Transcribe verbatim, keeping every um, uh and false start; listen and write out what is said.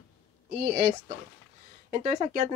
Y es todo. Entonces aquí ya